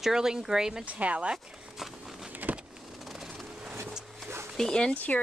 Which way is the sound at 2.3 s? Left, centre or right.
Right.